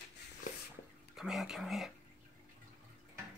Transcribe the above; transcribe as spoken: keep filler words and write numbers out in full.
Come here, come here.